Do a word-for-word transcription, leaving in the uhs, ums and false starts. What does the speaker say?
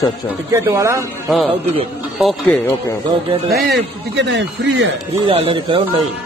अच्छा। टिकट वाला हाँ। South gate. Okay okay. दो गेट। नहीं, टिकट नहीं, फ्री है। फ्री है, क्राउड नहीं।